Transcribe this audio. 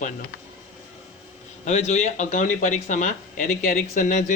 હવે જોઈએ અગાઉની પરીક્ષામાં એરિક એરિક્સનના જે